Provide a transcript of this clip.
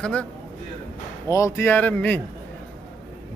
Narxini 6,5 ming.